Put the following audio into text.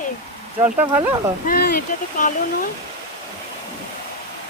জলটা ভালো। হ্যাঁ, এটা তো কালো নয়।